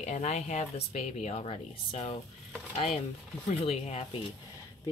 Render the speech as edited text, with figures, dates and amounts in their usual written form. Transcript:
And I have this baby already, so I am really happy.